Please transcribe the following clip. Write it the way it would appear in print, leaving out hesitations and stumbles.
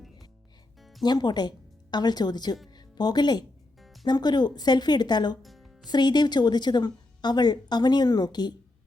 ഞാൻ പോട്ടെ? അവൾ ചോദിച്ചു. പോകല്ലേ, നമുക്കൊരു സെൽഫി എടുത്താലോ? ശ്രീദേവ് ചോദിച്ചതും അവൾ അവനെയൊന്ന് നോക്കി.